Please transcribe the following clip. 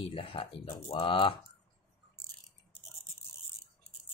Ilaha illallah.